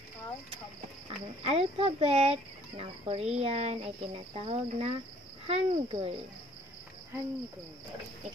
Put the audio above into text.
Ang alphabet ng Korean ay tinatawag na Hangul. Hangul.